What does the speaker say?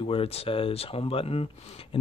Where it says home button. And